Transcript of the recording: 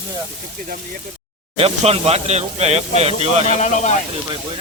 135 રૂપિયા, એક બે અઢી વાર, 135 ભાઈ.